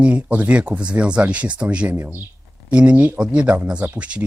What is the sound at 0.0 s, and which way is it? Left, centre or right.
Speech, right.